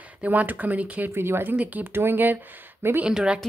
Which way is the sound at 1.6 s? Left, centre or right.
Right.